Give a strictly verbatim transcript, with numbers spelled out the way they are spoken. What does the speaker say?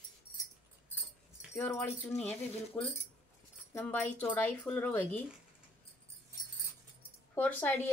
Pure वाली चुन्नी है फिर बिल्कुल, लंबाई चौड़ाई फुल रहेगी। फोर साइड ये।